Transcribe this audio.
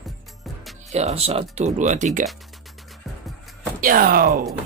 Ya, 1, 2, 3. Yau.